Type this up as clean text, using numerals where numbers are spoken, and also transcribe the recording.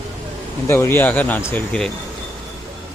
இந்த வழியாக நான் செல்கிறேன்.